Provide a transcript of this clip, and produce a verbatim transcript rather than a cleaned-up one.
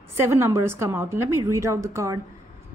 Seven numbers come out. Let me read out the card.